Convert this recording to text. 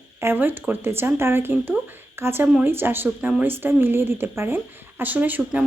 Avoid করতে চান তারা কিন্তু কাঁচা মরিচ আর শুকনা মরিচটা মিলিয়ে দিতে পারেন। আসলে শুকনা